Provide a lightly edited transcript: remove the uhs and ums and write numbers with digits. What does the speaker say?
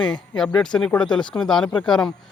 ఈ అప్డేట్స్ అన్ని కూడా తెలుసుకుని దాని ప్రకారం.